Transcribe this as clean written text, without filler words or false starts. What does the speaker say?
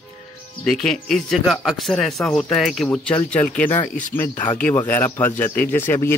देखें इस जगह अक्सर ऐसा होता है कि वो चल चल के ना इसमें धागे वगैरह फंस जाते हैं। जैसे अभी ये।